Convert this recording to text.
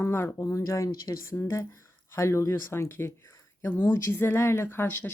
10. ayın içerisinde halloluyor sanki. Ya mucizelerle karşılaşabilirsiniz.